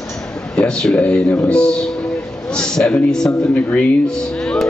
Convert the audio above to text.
Yesterday, and it was 70-something degrees.